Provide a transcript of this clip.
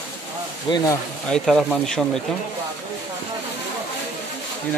Бо ина ай тараф ман нишон метам.